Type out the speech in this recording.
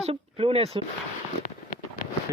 ప్లూనెస్.